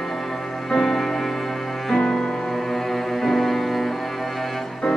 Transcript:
(no speech)